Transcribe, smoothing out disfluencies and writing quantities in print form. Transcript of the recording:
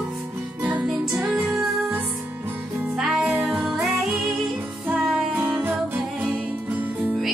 Nothing to lose. Fire away, fire away.